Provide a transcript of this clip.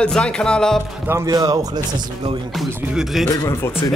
Seinen Kanal ab. Da haben wir auch letztens, glaube ich, ein cooles Video gedreht. Irgendwann vor 10